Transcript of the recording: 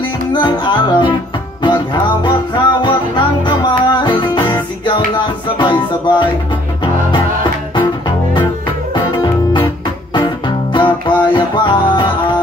Ng araw, maghawak-hawak ng kamay, isigaw ng sabay-sabay. Kapayapaan.